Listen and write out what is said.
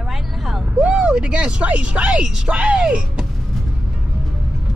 Right in the house. Woo! Hit the gas straight, straight, straight.